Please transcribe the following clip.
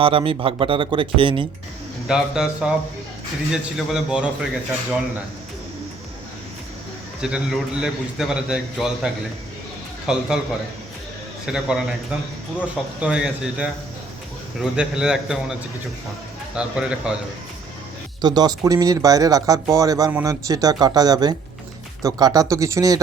আর আমি ভাগ বাটারা করে খেয়ে নিই। ডাবটা সব ফ্রিজে ছিল বলে বরফ হয়ে গেছে, আর জল নাই। যেটা লড়লে বুঝতে পারা যায় জল থাকলে থলথল করে, সেটা করে না, একদম পুরো শক্ত হয়ে গেছে। এটা রোদে ফেলে রাখতে মনে হচ্ছে কিছুক্ষণ, তারপরে এটা খাওয়া যাবে। তো 10-20 মিনিট বাইরে রাখার পর এবার মনে হচ্ছে এটা কাটা যাবে। তো কাটার তো কিছু নেই, এটা।